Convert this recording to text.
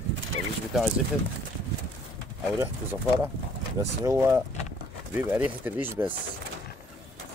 الريش بتاعه زفر أو ريحته زفاره، بس هو بيبقى ريحه الريش بس.